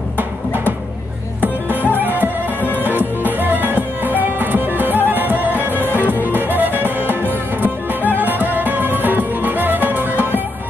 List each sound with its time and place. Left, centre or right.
2.0 s music: right
5.8 s music: left
6.2 s music: right